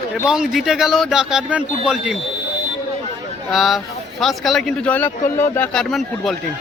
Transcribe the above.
এবং জিতে গেল the Cutman football team. First খেলা কিন্তু জয়লাভ করলো the Cutman football team.